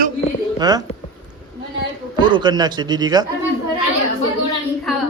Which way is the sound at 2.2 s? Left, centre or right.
Centre.